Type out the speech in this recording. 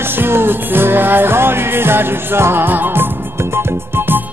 Asciutto e hai voglia da giustiare.